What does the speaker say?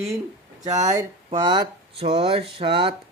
3, 4, 5, 6, 7।